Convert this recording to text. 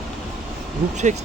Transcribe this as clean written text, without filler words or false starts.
Rupsha.